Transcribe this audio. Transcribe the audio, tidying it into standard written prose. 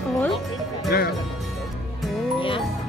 Alcohol? Yeah. Yeah.